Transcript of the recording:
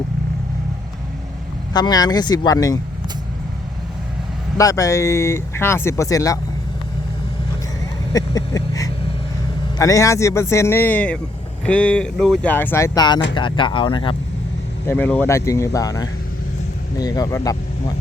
ทำงานแค่10 วันเอง ได้ไป50%แล้ว อันนี้50%นี่คือดูจากสายตานะกะกะเอานะครับ แต่ไม่รู้ว่าได้จริงหรือเปล่านะ นี่ก็ระดับ